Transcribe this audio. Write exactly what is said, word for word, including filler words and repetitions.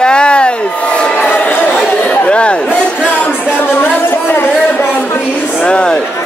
Yes. Yes. Red crowns down the left horn of Aragon, please. Yes.